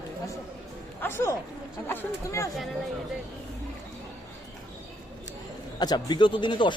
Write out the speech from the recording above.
আসো আসো, তুমি আসো। আচ্ছা, বিগত দিনে তো।